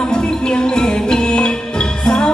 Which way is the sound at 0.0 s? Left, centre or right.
Left.